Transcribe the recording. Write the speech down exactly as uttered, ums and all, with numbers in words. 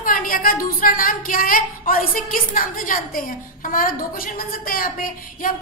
Nocardia का दूसरा नाम क्या है और इसे किस नाम से जानते हैं? हमारा दो क्वेश्चन बन सकता है यहाँ पे। या।